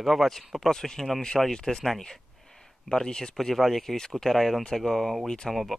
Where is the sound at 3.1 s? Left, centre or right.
Centre.